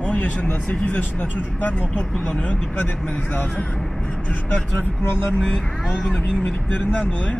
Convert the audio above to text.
10 yaşında, 8 yaşında çocuklar motor kullanıyor. Dikkat etmeniz lazım. Çocuklar trafik kurallarının ne olduğunu bilmediklerinden dolayı.